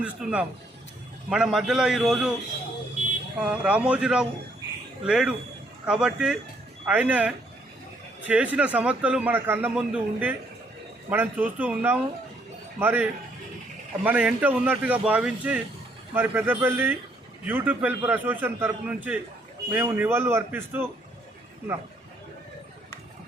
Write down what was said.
అందిస్తున్నాము. మన మధ్యలో ఈరోజు రామోజీరావు లేడు కాబట్టి ఆయన చేసిన సంస్థలు మన కళ్ళ ముందు ఉండి మనం చూస్తూ ఉన్నాము. మరి మన ఎంట ఉన్నట్టుగా భావించి మరి పెద్దపల్లి YouTube welfare association తరపు నుంచి మేము నివాళులు అర్పిస్తూ ఉన్నాం.